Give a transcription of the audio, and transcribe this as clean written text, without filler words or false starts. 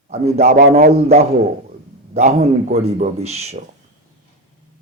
আমি দাবানল দাহ, দাহন করিব বিশ্ব।